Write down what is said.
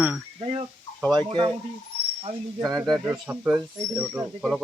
যাই হোক, সবাইকে মোটামুটি আমি নিজের চ্যানেলটা একটু সাবস্ক্রাইব, একটু ফলো।